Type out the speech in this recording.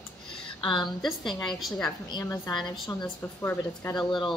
This thing I actually got from Amazon. I've shown this before, but it's got a little